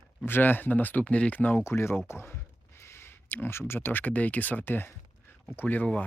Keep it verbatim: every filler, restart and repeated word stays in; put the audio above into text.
Вже на наступний рік на окуліровку. Щоб вже трошки деякі сорти окулірувати.